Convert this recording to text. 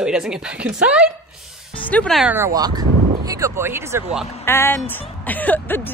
So he doesn't get back inside. Snoop and I are on our walk. Hey, good boy, he deserved a walk. And the